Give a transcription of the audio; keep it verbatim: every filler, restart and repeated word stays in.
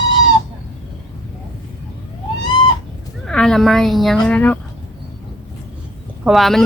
อนามัยอิหยังแล้วเนาะ เพราะว่ามัน